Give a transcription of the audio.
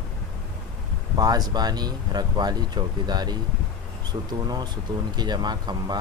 पासबानी रखवाली चौकीदारी। सुतूनो सुतून की जमा खंबा।